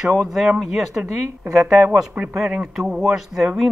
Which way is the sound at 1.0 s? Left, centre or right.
Centre.